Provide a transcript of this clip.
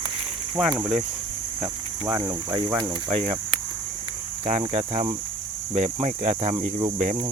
ว่านลงไปเลยครับว่านลงไปว่านลงไปครับ การกระทำ แบบไม่กระทำอีกรูปแบบหนึง